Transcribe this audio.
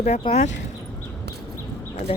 ব্যাপার।